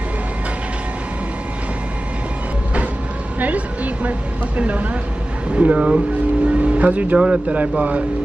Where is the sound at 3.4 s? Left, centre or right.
Right.